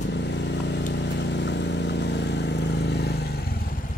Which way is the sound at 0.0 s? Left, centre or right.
Left.